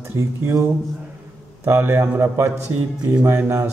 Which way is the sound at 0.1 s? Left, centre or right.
Right.